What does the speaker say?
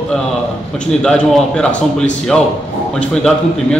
A continuidade de uma operação policial, onde foi dado cumprimento.